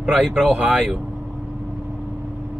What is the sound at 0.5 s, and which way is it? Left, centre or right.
Speech, right.